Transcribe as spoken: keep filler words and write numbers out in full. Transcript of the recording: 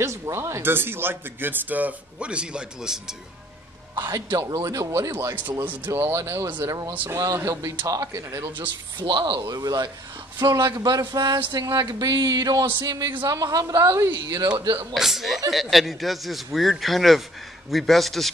His rhymes. Does he like the good stuff? What does he like to listen to? I don't really know what he likes to listen to. All I know is that every once in a while he'll be talking and it'll just flow. It'll be like, flow like a butterfly, sting like a bee. You don't want to see me because I'm Muhammad Ali. You know? I'm like, what? And he does this weird kind of, we best describe.